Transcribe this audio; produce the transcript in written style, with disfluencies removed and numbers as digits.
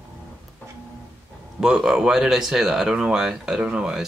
Why did I say that? I don't know why I